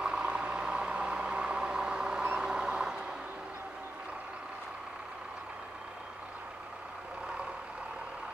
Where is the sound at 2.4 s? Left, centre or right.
Centre.